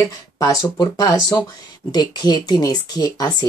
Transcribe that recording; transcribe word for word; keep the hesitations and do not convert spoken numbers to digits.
Paso por paso de qué tenés que hacer.